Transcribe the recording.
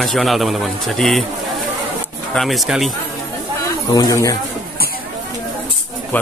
Nasional teman-teman. Jadi ramai sekali pengunjungnya. Buat